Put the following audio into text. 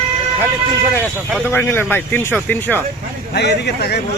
খালি 300 টাকা সব। কত করে নিলেন ভাই? 300, 300। ভাই, এদিকে তাকাই।